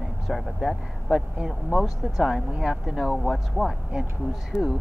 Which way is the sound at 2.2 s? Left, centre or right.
Centre.